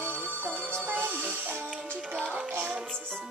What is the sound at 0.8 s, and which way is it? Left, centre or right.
Music, right.